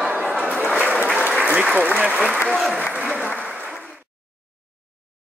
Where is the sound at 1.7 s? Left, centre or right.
Right.